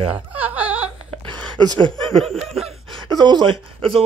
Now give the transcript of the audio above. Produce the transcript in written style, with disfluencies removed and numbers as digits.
It's almost like.